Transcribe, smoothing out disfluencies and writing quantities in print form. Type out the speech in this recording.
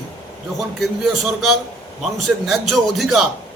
যখন কেন্দ্রীয় সরকার মানুষের ন্যায্য অধিকার।